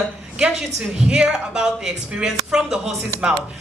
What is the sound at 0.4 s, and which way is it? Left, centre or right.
A woman's voice, centre.